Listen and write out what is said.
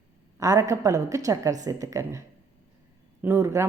அரை கப் அளவுக்கு சர்க்கரை சேர்த்துக்கங்க. 100 கிராம்.